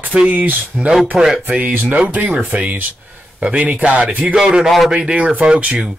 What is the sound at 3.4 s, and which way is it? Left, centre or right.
Speech, right.